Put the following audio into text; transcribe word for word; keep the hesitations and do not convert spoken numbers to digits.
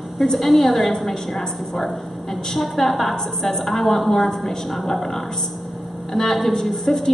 Here's any other information you're asking for. And check that box that says, I want more information on webinars. And that gives you fifty.